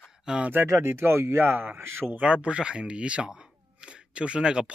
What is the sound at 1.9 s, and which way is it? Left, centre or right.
Speech, right.